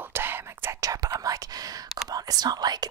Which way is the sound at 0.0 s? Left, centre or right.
Right.